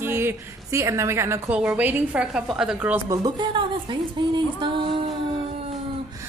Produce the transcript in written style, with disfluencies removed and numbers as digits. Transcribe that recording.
Here. See, and then we got Nicole. We're waiting for a couple other girls, but look at all this face painting stuff.